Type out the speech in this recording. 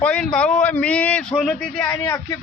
प्रवीण भाऊ, मी, सोनू दिदी आणि अख्खी.